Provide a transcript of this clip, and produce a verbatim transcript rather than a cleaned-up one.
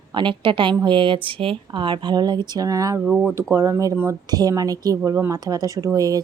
অনেকটা টাইম হয়ে গেছে, আর ভালো লাগছিল না রোদ গরমের মধ্যে, মানে কি বলবো, মাথা ব্যথা শুরু হয়ে গেছে।